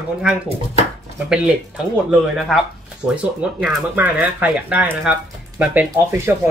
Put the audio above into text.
ค่อนข้างถูก มันเป็นเหล็กทั้งหมดเลยนะครับ สวยสดงดงามมากๆนะ ใครอยากได้นะครับ มันเป็น Official.